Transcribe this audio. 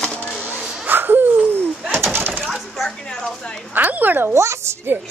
That's what the dogs are barking at all night. I'm gonna watch this.